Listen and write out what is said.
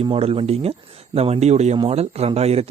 Model வண்டிங்க. இந்த வண்டியுடைய மாடல் 2000.